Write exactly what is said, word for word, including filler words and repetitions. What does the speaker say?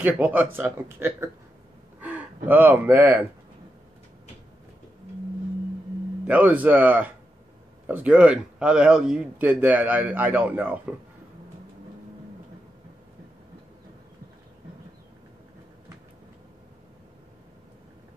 It was. I don't care. Oh, man. That was, uh, that was good. How the hell you did that, I, I don't know.